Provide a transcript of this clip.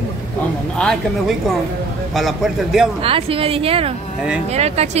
Vamos. Ah, es que me fui para la puerta del diablo. Ah, sí me dijeron. Mira el cachito.